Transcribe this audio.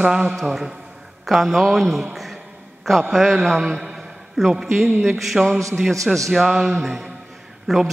Administrator, kanonik, kapelan lub inny ksiądz diecezjalny lub